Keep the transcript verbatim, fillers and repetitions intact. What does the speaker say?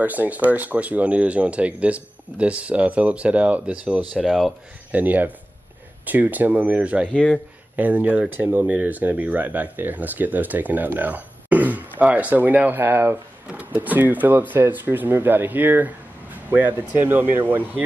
First things first, of course, you're gonna do is you're gonna take this, this uh, Phillips head out, this Phillips head out, and you have two ten millimeters right here, and then the other ten millimeter is gonna be right back there. Let's get those taken out now. All right, so we now have the two Phillips head screws removed out of here. We have the ten millimeter one here.